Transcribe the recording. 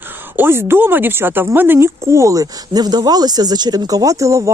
Ось дома, дівчата, в мене ніколи не вдавалося зачеренкувати лаванду.